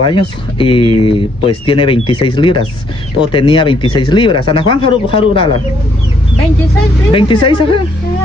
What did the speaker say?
Años y pues tiene 26 libras, o tenía 26 libras. Ana Juan, jarub ralal. 26 libras. 26, ajá.